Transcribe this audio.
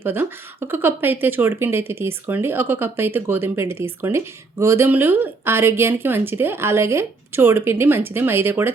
పోదాం. ఒక కప్పు అయితే చోడుపిండి అయితే తీసుకోండి. ఒక కప్పు అయితే గోధుమ పిండి తీసుకోండి. గోధుమలు ఆరోగ్యానికి మంచిదే, అలాగే చోడుపిండి మంచిదే, మైదా కూడా.